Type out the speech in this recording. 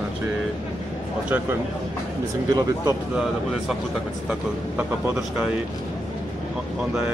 Znači, očekujem, mislim, bilo bi top da bude svaku utakmicu takva podrška i onda je.